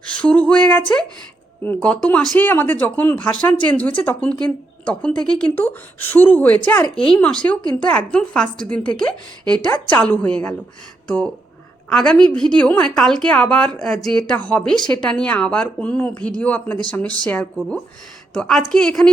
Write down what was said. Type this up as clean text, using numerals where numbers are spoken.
শুরু হয়ে গেছে। গত মাসেই আমাদের যখন ভার্সান চেঞ্জ হয়েছে তখন থেকেই কিন্তু শুরু হয়েছে, আর এই মাসেও কিন্তু একদম ফার্স্ট দিন থেকে এটা চালু হয়ে গেল। তো আগামী ভিডিও মানে কালকে আবার যেটা হবে সেটা নিয়ে আবার অন্য ভিডিও আপনাদের সামনে শেয়ার করব। তো আজকে এখানে।